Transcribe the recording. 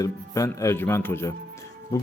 Ben Ercüment Hoca.